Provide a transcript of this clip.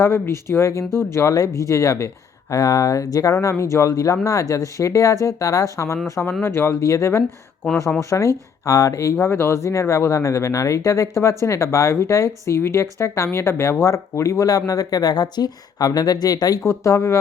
হবে, বৃষ্টি হয়ে কিন্তু জলে ভিজে যাবে, যে কারণে আমি জল দিলাম না। আর যাদের শেডে আছে তারা সামান্য সামান্য জল দিয়ে দেবেন, কোনো সমস্যা নেই। আর এইভাবে 10 দিনের ব্যবধানে দেবেন। আর এইটা দেখতে পাচ্ছেন, এটা বায়োভিটা x CBD extract. আমি এটা ব্যবহার করি বলে আপনাদেরকে দেখাচ্ছি, আপনাদের যে এটাই করতে হবে।